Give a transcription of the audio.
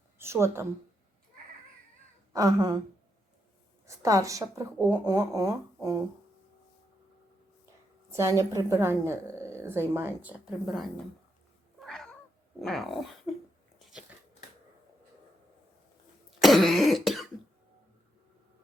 Що там? Ага. Старша. О, о, о, о. Ця прибирання займається прибиранням. Мяу.